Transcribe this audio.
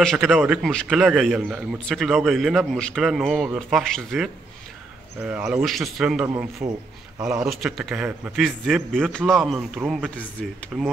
باشا كده اوريك مشكلة جاية لنا. الموتوسيكل ده جاي لنا بمشكلة ان هو ما بيرفعش زيت على وش السلندر من فوق على عروسه التكهات، مفيش زيت بيطلع من ترمبه الزيت. المهم.